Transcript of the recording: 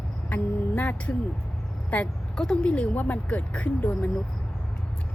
อันน่าทึ่ง แต่ก็ต้องไม่ลืมว่ามันเกิดขึ้นโดยมนุษย์